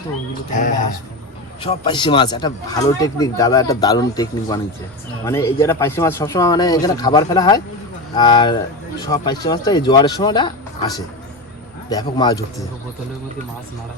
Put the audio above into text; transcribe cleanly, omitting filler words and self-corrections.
হ্যাঁ, সব পাইসে মাছ। একটা ভালো টেকনিক দাদা, একটা দারুণ টেকনিক বানিয়েছে। মানে এই যে একটা পাইসে মাছ সবসময় মানে এখানে খাবার ফেলা হয়, আর সব পাইসে মাছটা এই জোয়ারের সময়টা আসে, ব্যাপক মাছ ঢুকতেছে। বোতলের মধ্যে মাছ মারা।